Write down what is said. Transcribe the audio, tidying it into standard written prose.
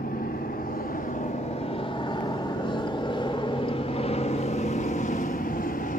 (no speech)